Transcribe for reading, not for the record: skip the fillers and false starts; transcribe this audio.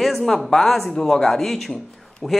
Mesma base do logaritmo, o